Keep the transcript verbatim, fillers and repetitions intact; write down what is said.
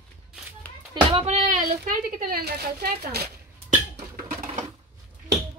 Se le va a poner los calcetas, quítale la calceta.